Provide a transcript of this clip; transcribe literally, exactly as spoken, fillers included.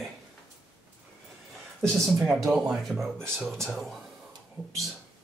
This is something I don't like about this hotel. Oops.